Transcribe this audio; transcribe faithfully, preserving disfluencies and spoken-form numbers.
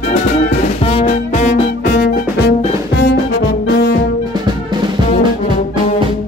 (no speech)